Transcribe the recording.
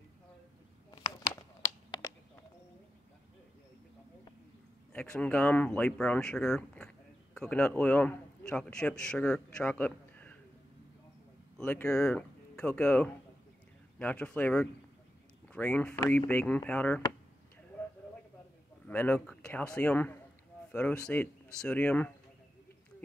Xanthan gum, light brown sugar, coconut oil, chocolate chips, sugar, chocolate, liquor, cocoa, natural flavor, grain-free baking powder, monocalcium, phosphate, sodium.